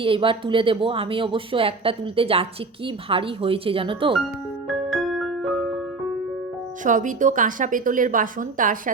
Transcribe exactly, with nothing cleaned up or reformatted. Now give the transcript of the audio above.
এবার তুলে দেবো। আমি অবশ্য একটা তুলতে যাচ্ছি, কি ভারী হয়েছে জানো তো। সবই তো কাঁসা পেতলের বাসন, তার সাথে।